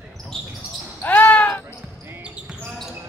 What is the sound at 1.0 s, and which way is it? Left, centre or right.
Basketball bounce, left.